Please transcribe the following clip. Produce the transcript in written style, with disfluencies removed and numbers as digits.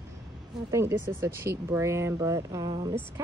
I think this is a cheap brand, but it's kind